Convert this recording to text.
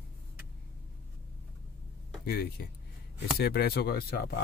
ये देखिए, इससे प्रेस होगा, इससे आप।